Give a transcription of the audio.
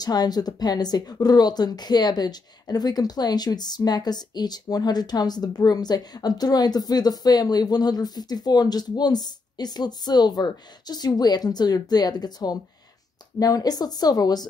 times with a pan and say, "Rotten cabbage." And if we complained, she would smack us each 100 times with a broom and say, "I'm trying to feed a family of 154 on just one islet silver. Just you wait until your dad gets home." Now an islet silver was